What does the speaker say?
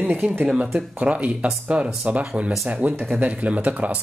إنك أنت لما تقرأي أذكار الصباح والمساء، وأنت كذلك لما تقرأ.